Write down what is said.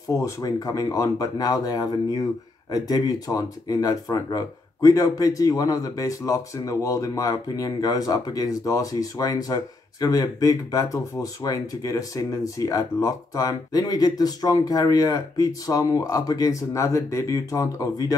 Force when coming on, but now they have a new debutant in that front row. Guido Petti, one of the best locks in the world in my opinion, goes up against Darcy Swain. So it's going to be a big battle for Swain to get ascendancy at lock time. Then we get the strong carrier Pete Samu up against another debutant, Ovido.